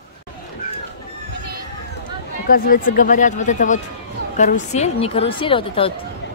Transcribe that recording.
Оказывается, говорят, вот это вот карусель, не карусель, а вот это вот.